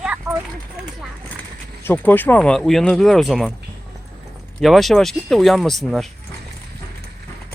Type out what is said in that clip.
Çok koşma ama uyanırlar o zaman. Yavaş yavaş git de uyanmasınlar.